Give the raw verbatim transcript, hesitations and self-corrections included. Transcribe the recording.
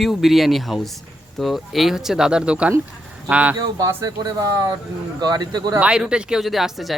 Biryani house. তো এই হচ্ছে দাদার দোকান। যদি কেউ বাসে করে বা উম, গাড়িতে করে বাই রুটে কেউ যদি আসতে চায়।